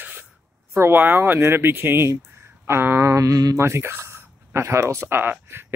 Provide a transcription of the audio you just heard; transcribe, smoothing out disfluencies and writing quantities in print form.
for a while, and then it became, I think, not Huddles.